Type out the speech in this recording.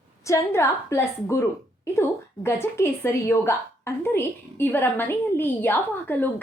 ಚಂದ್ರ plus ಗುರು, ಇದು ಗಜಕೇಸರಿ ಯೋಗ. ಅಂದರೆ ಇವರ ಮನೆಯಲ್ಲಿ ಯಾವಾಗಲೂ.